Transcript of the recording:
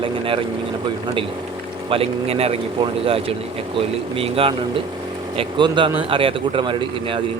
ഇങ്ങനെ ഇറങ്ങി ഇങ്ങനെ പോയി കണ്ടില്ലേ, വല ഇങ്ങനെ ഇറങ്ങി പോണൊരു കാഴ്ചയാണ്. എക്കോയിൽ മീൻ കാണുന്നുണ്ട്. എക്കോ എന്താണെന്ന് അറിയാത്ത കൂട്ടന്മാരോട് പിന്നെ അതിന്.